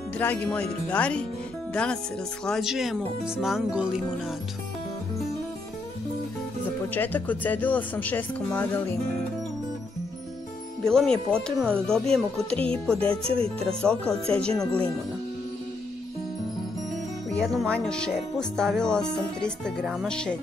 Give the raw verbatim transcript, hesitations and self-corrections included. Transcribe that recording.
Dragi moji drugari, danas se rashlađujemo uz mango limunadu. Za početak odcedila sam šest komada limuna. Bilo mi je potrebno da dobijem oko tri i po decilitra soka odceđenog limuna. U jednu manju šerpu stavila sam trista grama šećera.